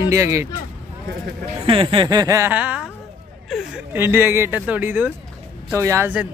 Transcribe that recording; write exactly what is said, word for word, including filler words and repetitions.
India Gate. India Gate है थोड़ी दूर, तो यहाँ से।